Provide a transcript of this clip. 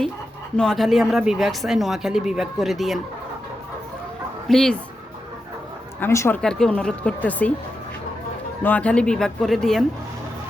নোয়াখালী আমরা বিভাগ চাই, নোয়াখালী বিভাগ করে দিয়েন প্লিজ। আমি সরকারকে অনুরোধ করতেছি, নোয়াখালী বিভাগ করে দিয়েন।